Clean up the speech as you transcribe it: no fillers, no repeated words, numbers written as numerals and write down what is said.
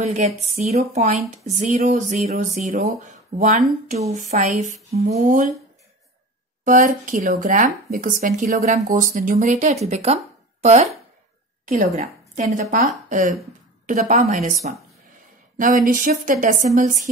We'll get 0.000125 mole per kilogram, because when kilogram goes to the numerator, it will become per kilogram, 10 to the power minus 1. Now when we shift the decimals